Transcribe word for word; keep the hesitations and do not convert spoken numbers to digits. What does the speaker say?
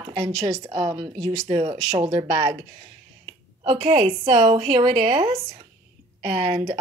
and just, um, use the shoulder bag. Okay, so here it is. And